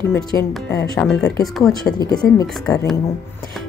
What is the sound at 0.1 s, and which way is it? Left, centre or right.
A woman's voice, centre.